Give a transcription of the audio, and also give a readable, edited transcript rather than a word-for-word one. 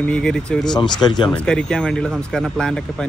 ക്രമീകരിച്ച ഒരു സംസ്കരിക്കാൻ വേണ്ടിയുള്ള സംസ്കരണ പ്ലാന്റൊക്കെ.